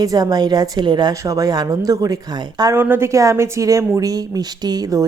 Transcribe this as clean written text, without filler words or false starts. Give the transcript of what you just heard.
জামাইরা, ছেলেরা সবাই আনন্দ করে খায়। আর অন্যদিকে আমি চিড়ে, মুড়ি, মিষ্টি, দই।